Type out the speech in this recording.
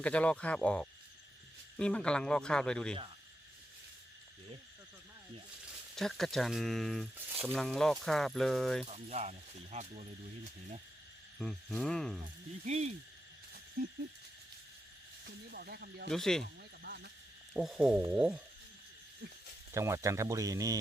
ก็จะลอกคราบออก นี่มันกำลังลอกคราบเลยดูดิ จักจั่นกำลังลอกคราบเลย ตามหญ้าเนี่ยสี่ห้าตัวเลยดูที่เห็นนะ อือหือ คืนนี้บอกได้คำเดียว ดูสิ ของไว้กลับบ้านนะ โอ้โห จังหวัดจันทบุรีนี่